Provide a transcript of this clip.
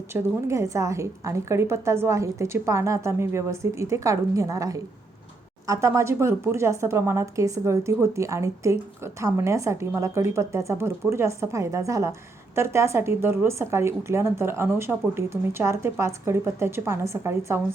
स्वच्छ धुवून घ्यायचा आहे आणि कढीपत्ता जो आहे त्याची पानं आता मी व्यवस्थित इथे काढून घेणार आहे. आता माझी भरपूर जास्त प्रमाणात केस गळती होती आणि ते थांबण्यासाठी मला कढीपत्त्याचा भरपूर जास्त फायदा झाला. तर त्यासाठी दररोज सकाळी उठल्यानंतर अनोशापोटी तुम्ही 4 ते 5 कढीपत्त्याची पानं सकाळी चावून.